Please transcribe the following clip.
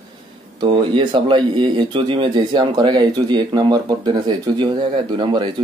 तो ये सप्लाई ये HOG में जैसे हम करेगा, HOG 1 number पर देने से HOG हो जाएगा, 2 नंबर HOG।